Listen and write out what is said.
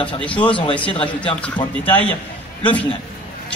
Faire des choses, on va essayer de rajouter un petit point de détail, le final.